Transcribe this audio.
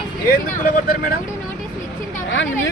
ఎందుకు కూలగొడతారు మేడం? మూడు నోటీసులు ఇచ్చిన తర్వాత.